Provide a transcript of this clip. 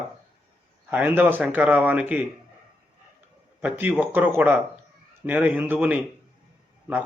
హైందవ శంఖారావానికి ప్రతి ఒక్కరూ కూడా నేను హిందువుని, నాకు.